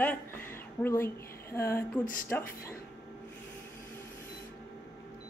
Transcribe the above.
That really good stuff.